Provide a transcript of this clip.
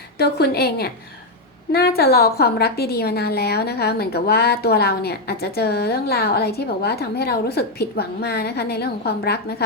ตัวคุณเองเนี่ย น่าจะรอความรักดีๆมานานแล้วนะคะ เหมือนกับว่าตัวเราเนี่ยอาจจะเจอเรื่องราวอะไรที่แบบว่าทำให้เรารู้สึกผิดหวังมานะคะ ในเรื่องของความรักนะคะ